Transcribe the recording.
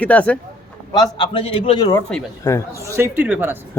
কিতা আছে? প্লাস আপনার যে এগুলো যে রড ফাইভ আছে, সেফটির ব্যাপার আছে।